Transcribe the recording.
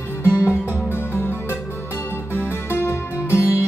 (no speech)